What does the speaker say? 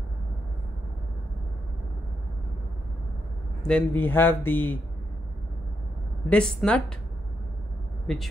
Then we have the disc nut, which